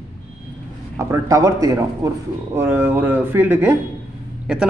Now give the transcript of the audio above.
அப்புறம் tower theorem, ஒரு ஃபீல்டுக்கு எத்தனை